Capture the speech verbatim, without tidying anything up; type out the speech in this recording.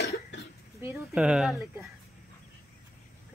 ᱵᱤᱨᱩᱛᱤ ᱵᱮᱸᱜᱟᱲ ᱞᱮᱠᱟ।